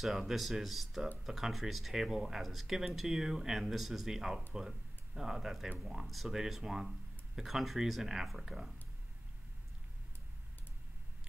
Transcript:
So this is the country's table as it's given to you, and this is the output that they want. So they just want the countries in Africa.